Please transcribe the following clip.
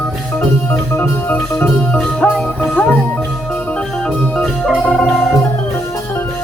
เฮ้ย เฮ้ย